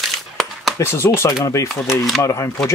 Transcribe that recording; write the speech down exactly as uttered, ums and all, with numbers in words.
This is also going to be for the motorhome project.